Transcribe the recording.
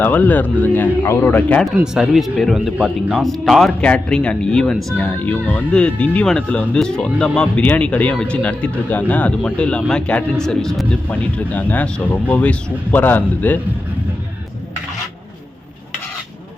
லெவலில் இருந்ததுங்க. அவரோட கேட்ரிங் சர்வீஸ் பேர் வந்து பார்த்திங்கன்னா star catering and ஈவெண்ட்ஸுங்க. இவங்க வந்து திண்டிவனத்தில் வந்து சொந்தமாக பிரியாணி கடையும் வச்சு நடத்திட்டு இருக்காங்க. அது மட்டும் இல்லாமல் கேட்ரிங் சர்வீஸ் வந்து பண்ணிகிட்ருக்காங்க. ஸோ ரொம்பவே சூப்பராக இருந்தது.